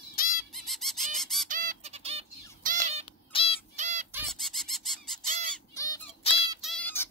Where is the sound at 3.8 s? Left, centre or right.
Right.